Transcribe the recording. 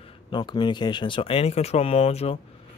No communication. So any control module.